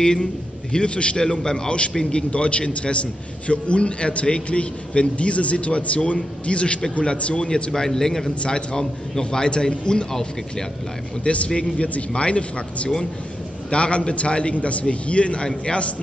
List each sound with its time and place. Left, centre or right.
0.0 s a man's voice: left
1.3 s a man's voice: left
2.0 s a man's voice: left
7.4 s a man's voice: left
8.4 s a man's voice: left
11.2 s a man's voice: left
15.4 s a man's voice: left